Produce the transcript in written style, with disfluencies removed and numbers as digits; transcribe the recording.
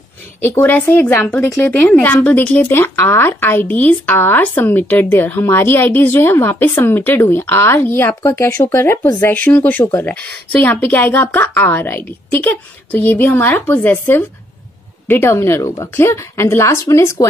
एक और ऐसा ही एग्जाम्पल देख लेते हैं। एग्जाम्पल देख लेते हैं, our IDs are submitted there. हमारी आईडीज जो है वहां पे सबमिटेड हुई है। आर ये आपका क्या शो कर रहा है, पोजेशन को शो कर रहा है। सो यहाँ पे क्या आएगा आपका, our ID. ठीक है, तो ये भी हमारा पोजेसिव डिटर्मिनर होगा। Clear. And the last one is.